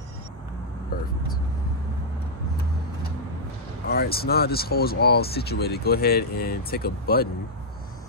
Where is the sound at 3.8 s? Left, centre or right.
Left.